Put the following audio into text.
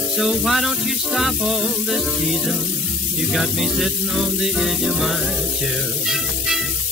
So why don't you stop all this teasing? You got me sitting on the edge of my chair.